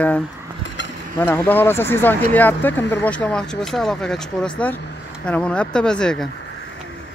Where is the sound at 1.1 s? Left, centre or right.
Centre.